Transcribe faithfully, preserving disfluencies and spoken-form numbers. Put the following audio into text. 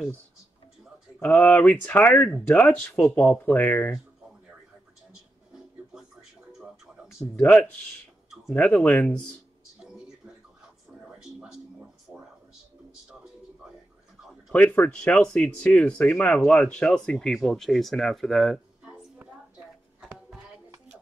Uh, retired Dutch football player. Dutch. Netherlands. Played for Chelsea too, so you might have a lot of Chelsea people chasing after that.